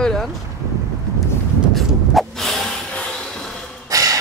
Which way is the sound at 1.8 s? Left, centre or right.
Centre.